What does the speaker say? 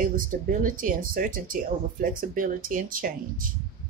Favor stability and certainty over flexibility and change.